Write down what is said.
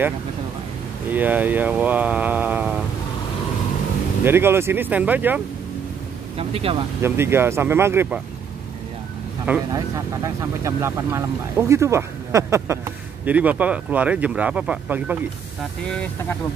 Ya. Betul, Pak. Iya, wah. Jadi kalau sini standby jam? Jam 3, Pak. Jam 3 sampai maghrib, Pak? Iya, sampai kadang sampai jam 8 malam, Pak. Oh gitu, Pak? Iya. Jadi Bapak keluarnya jam berapa, Pak? Pagi-pagi? Tadi 11.30.